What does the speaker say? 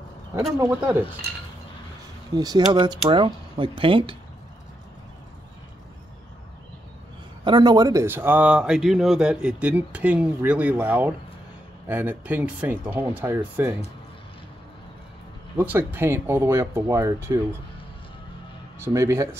I don't know what that is. Can you see how that's brown? Like paint? I don't know what it is. I do know that it didn't ping really loud, and it pinged faint, the whole entire thing. Looks like paint all the way up the wire too. So maybe